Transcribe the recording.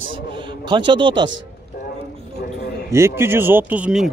Канча деп атасыз? 230 000.